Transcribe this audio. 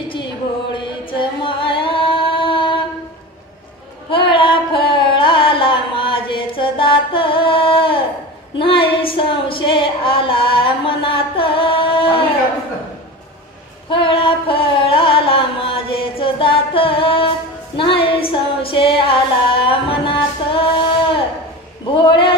भोळीच माया, फळा फळाला माझेच दात, नाही संशय आला मनात. फळा फळाला माझेच दात, नाही संशय आला मनात. भोळ्या.